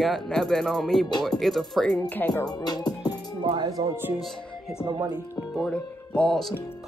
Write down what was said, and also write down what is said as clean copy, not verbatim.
Got nothing on me, boy. It's a freaking kangaroo. My eyes on shoes. It's no money. Border balls.